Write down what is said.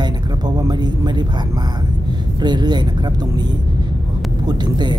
นะครับ เพราะว่าไม่ได้ผ่านมา เรื่อยๆนะครับ ตรงนี้ พูดถึงแต่